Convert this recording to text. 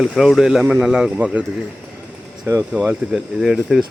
Crowd எல்லாமே நல்லாயிருக்கும் பார்க்குறதுக்கு. சரி, ஓகே, வாழ்த்துக்கள். இதை எடுத்து.